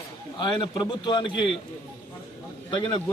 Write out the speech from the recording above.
ఆయన ప్రభుత్వానికి తగిన.